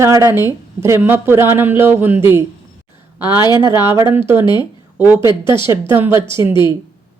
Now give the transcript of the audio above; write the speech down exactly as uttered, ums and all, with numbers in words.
వచ్చాడని బ్రహ్మపురాణంలో ఉంది. ఆయన రావడంతోనే ఓ పెద్ద శబ్దం వచ్చింది.